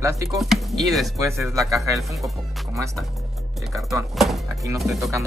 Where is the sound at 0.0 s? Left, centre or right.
Centre.